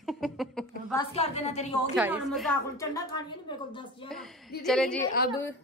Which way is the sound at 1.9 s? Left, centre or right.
Centre.